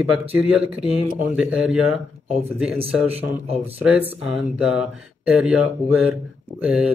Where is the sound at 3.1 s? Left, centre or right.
Right.